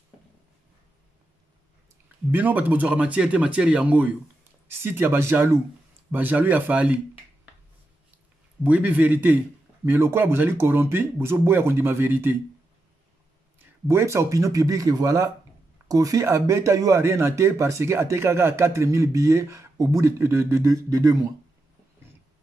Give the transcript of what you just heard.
Bino bato bozwaka matière te, matière yango oyo site ya bajaloux, bajaloux ya Fally. Boyebi vérité, mais lokola bozali corrompu, bozoboya kondima vérité. Boyebisa opinion publique, voilà, Koffi abeta U Arena te parce que atekaka 4000 billets au bout de 2 mois.